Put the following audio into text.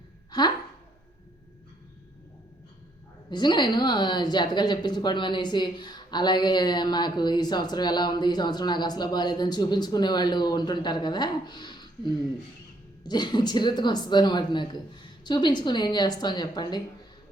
నిజంగా నేను జాతకాలు చెప్పించుకోవడం అనేసి, అలాగే మాకు ఈ సంవత్సరం ఎలా ఉంది, ఈ సంవత్సరం నాకు అసలు బాగాలేదని చూపించుకునే వాళ్ళు ఉంటుంటారు కదా, చిర్రెత్తుకు వస్తుంది అనమాట నాకు. చూపించుకుని ఏం చేస్తాం చెప్పండి.